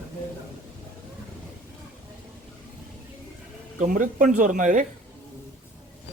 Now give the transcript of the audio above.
कमरेत पण जोर नाही रे.